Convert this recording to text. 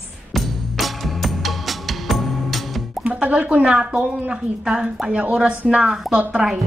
Matagal ko na itong nakita, kaya oras na to try.